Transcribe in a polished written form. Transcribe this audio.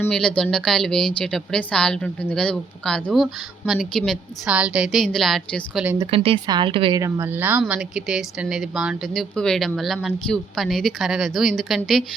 ఇలా దొండకాయలు వేయించేటప్పుడే సాల్ట్ ఉంటుంది కదా, ఉప్పు కాదు, మనకి సాల్ట్ అయితే ఇందులో యాడ్ చేసుకోవాలి. ఎందుకంటే సాల్ట్ వేయడం వల్ల మనకి టేస్ట్ అనేది బాగుంటుంది. ఉప్పు వేయడం వల్ల మనకి ఉప్పు అనేది కరగదు. ఎందుకంటే.